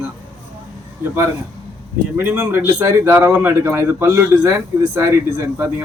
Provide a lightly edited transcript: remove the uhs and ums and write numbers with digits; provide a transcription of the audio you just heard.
இங்கே பாருங்க, நீங்கள் மினிமம் ரெண்டு saree தாராளமாக எடுக்கலாம். இது பல்லு டிசைன், இது saree design. பார்த்தீங்களா?